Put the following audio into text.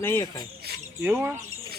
નહીં કઈ. એવું હે?